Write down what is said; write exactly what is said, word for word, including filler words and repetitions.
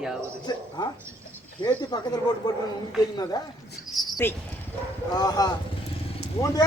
ஆ? பேத்தி பக்கத்தில் போட்டு போட்டு உனக்கு தெரியுமாதா? ஆஹா, உன் பேர்.